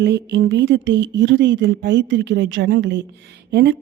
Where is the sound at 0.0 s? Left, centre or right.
Right.